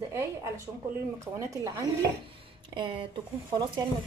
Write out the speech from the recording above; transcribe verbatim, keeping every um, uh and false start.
دقايق علشان كل المكونات اللي عندي آه تكون خلاص يعني. ما.